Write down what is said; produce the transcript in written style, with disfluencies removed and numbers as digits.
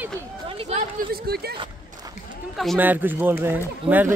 उमैर कुछ बोल रहे हैं। उमैर।